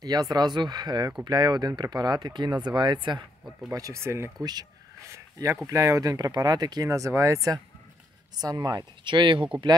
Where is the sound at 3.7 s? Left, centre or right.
Right.